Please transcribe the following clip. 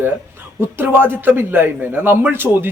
ഉത്തരവാദിത്തമില്ലായ്മേനെ നമ്മൾ ചോദ്യം.